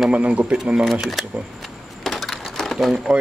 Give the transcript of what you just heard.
Naman ang gupit ng mga Shih Tzu ko. Ito yung oil.